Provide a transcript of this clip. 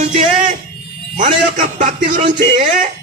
మన యొక్క భక్తి గురించి.